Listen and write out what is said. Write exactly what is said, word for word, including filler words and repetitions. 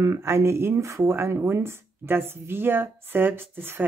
Eine Info an uns, dass wir selbst das